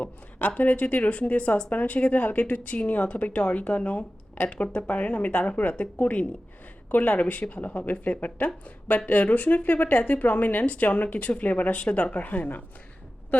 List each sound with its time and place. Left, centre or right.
0.0 s a woman's voice: left